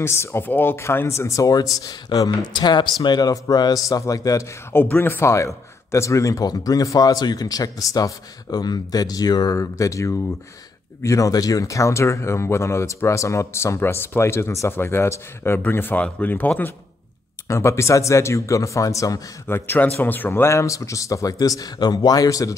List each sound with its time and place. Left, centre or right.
0.0 s speech: left
4.0 s speech: left
4.7 s speech: left
6.4 s speech: left
9.5 s speech: left
17.5 s speech: left
19.4 s speech: left
20.5 s speech: left